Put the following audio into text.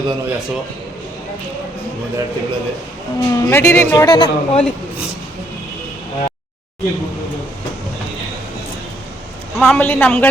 ಯಾಸೋ ಒಂದೆರಡು ತಿಂಗಳಲ್ಲಿ. ನಡೀರಿ ನೋಡೋಣ ಹೋಲಿ. ಮಾಮೂಲಿ ನಮ್ಗಳ.